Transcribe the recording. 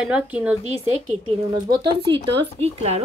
Bueno, aquí nos dice que tiene unos botoncitos y claro,